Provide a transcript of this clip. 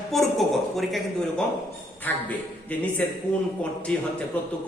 পরোক্ষ কর। পরীক্ষা কিন্তু এরকম থাকবে যে নিচের কোন করটি হচ্ছে প্রত্যক্ষ।